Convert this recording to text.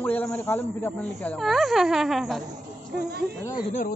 मेरे खा ले, फिर अपने लेके आ जाऊंगा।